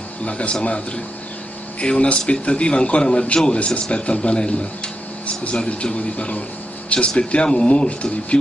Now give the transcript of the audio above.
la casa madre, e un'aspettativa ancora maggiore si aspetta Albanella, scusate il gioco di parole. Ci aspettiamo molto di più.